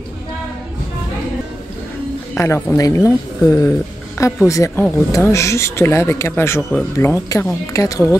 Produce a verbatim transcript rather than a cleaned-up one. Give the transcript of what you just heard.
Alors, on a une lampe à poser en rotin juste là avec abat-jour blanc, quarante-quatre euros.